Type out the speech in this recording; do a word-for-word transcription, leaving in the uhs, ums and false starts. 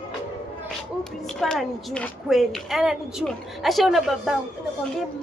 Huyu principal ananijua kweli, ananijua. Ashaona babangu, nakwambia.